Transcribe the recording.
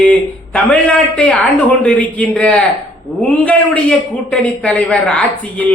தமிழ்நாட்டை ஆண்டு கொண்டிருக்கின்ற உங்களுடைய கூட்டணி தலைவர் ஆட்சியில்.